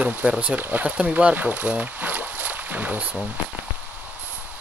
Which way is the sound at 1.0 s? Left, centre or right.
Centre.